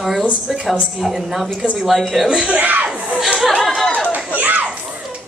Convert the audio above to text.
Charles Bukowski, and not because we like him. Yes! Yes!